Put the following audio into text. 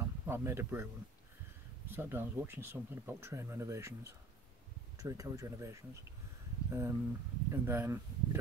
I made a brew and sat down, I was watching something about train renovations, train carriage renovations, and then